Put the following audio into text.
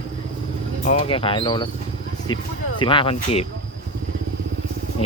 โอ้แกขายโลละ15,000กีบ